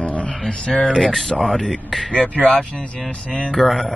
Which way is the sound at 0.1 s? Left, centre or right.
Left.